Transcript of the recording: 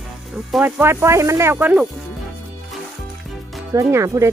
เอาปล่อย ปล่อย ปล่อยให้มันแล้วก่อนลูก สวนหญ้าผู้ใด